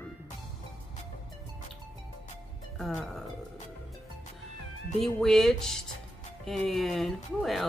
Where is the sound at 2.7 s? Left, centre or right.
Centre.